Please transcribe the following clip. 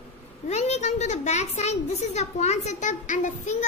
When we come to the back side, this is the quad setup and the finger.